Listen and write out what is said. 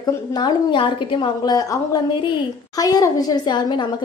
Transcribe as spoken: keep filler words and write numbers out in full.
நானும் யார்கிட்டயும் அவங்கள அவங்கள மீறி ஹையர் அஃபிஷியல்ஸ் யாருமே நமக்கு.